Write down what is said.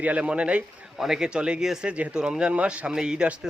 সিরিয়ালে মনে নেই, অনেকে চলে গিয়েছে, যেহেতু রমজান মাস, সামনে ঈদ আসতে।